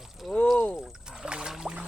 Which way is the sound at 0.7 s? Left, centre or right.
Centre.